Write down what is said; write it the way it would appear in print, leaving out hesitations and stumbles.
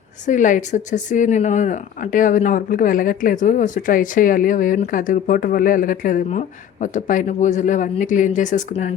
So ఈ lights వచ్చేసి నేను అంటే అవి నార్మల్గా వెలగట్లేదు, కొంచెం ట్రై చేయాలి. అవి ఏమైనా కదిలిపోవటం వల్ల వెలగట్లేదేమో. మొత్తం పైన బూజులు అవన్నీ క్లీన్ చేసేసుకున్నాను.